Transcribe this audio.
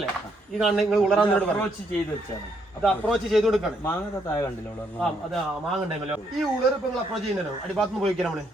ഈ കാണുന്ന നിങ്ങൾ ഉളറാന്നോട് അപ്രോച്ച് ചെയ്ത് വെച്ചാണ്. അത് അപ്രോച്ച് ചെയ്ത് കൊടുക്കാണ്. മാങ്ങ താഴെ കണ്ടില്ല ഉളർന്ന. അത് മാങ്ങ ഉണ്ടായിരുന്നല്ലോ. ഈ ഉളർ ഇപ്പൊ നിങ്ങൾ അപ്രോച്ച് ചെയ്യുന്നല്ലോ, അടിഭാഗത്ത് നിന്ന് പോയി നമ്മള്.